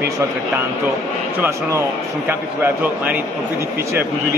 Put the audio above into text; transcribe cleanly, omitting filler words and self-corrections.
Penso altrettanto, insomma sono campi più che altro magari un po' più difficili dal punto di